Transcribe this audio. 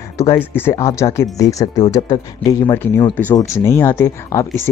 तो गाइज इसे आप जाके देख सकते हो, जब तक डेजीमर की न्यू एपिसोड्स नहीं आते आप इसे।